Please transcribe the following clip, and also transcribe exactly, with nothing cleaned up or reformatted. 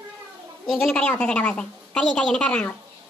ये जो ने करिए फिर से डबल से करिए करिए, नहीं कर रहे हैं और।